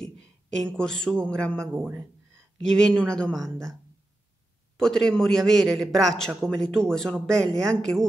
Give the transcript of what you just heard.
E in cuor suo un gran magone. Gli venne una domanda. Potremmo riavere le braccia come le tue, sono belle e anche